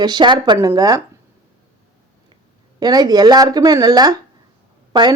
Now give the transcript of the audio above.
Share பண்ணுங்கள். ஏன்னா இது எல்லாருக்குமே நல்லா பயன்.